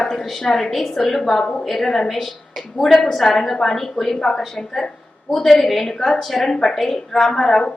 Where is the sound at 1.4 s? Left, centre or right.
Left.